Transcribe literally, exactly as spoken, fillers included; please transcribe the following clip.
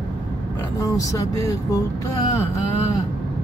Pra não saber voltar.